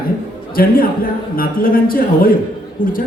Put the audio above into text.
आहे, ज्यांनी आपल्या नातलगांचे अवयव पुढच्या.